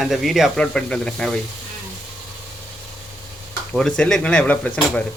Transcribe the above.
அந்த video upload பண்ணிட்டு வந்துட்டேன். மேலே போய் ஒரு செல்லு இருக்குன்னா எவ்வளோ பிரச்சனை பாரு.